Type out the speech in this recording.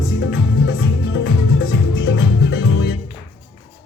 సిన్నోళ్ళ సిన్నోడు, శక్తివంతుడే.